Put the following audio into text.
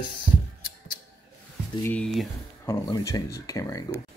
Hold on, let me change the camera angle.